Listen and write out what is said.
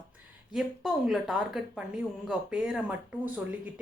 எப்போ உங்களை டார்கெட் பண்ணி உங்கள் பேரை மட்டும் சொல்லிக்கிட்டே.